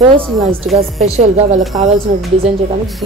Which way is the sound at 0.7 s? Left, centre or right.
Right.